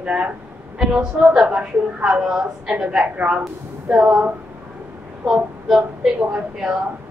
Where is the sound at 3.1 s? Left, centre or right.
Right.